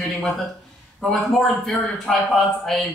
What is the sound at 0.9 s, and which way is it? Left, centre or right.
A man's voice, centre.